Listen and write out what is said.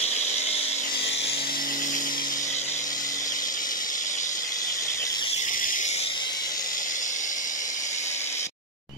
(no speech)